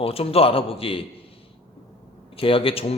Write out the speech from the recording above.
좀 더 알아보기. 계약의 종.